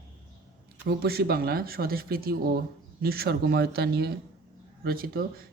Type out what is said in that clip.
রূপসী বাংলা স্বদেশপ্রীতি ও নিসর্গময়তা নিয়ে রচিত।